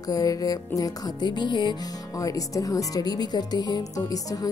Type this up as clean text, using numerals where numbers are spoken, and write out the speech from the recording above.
कर खाते भी हैं और इस तरह स्टडी भी करते हैं। तो इस तरह।